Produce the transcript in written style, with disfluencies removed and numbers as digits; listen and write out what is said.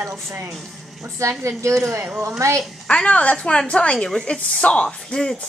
Metal thing. What's that gonna do to it? Well, it might. I know, that's what I'm telling you. It's soft. It's